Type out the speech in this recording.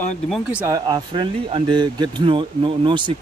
The monkeys are friendly and they get no sick.